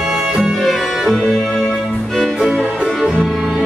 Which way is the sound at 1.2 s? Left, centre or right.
Centre.